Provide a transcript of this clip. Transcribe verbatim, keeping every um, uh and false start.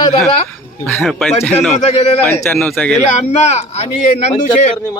दादा? पंच्याण्णव. पंच्याण्णवचा गेलेला आहे. पंच्याण्णवचा गेला. तरी अण्णा आणि नंदू शेठ.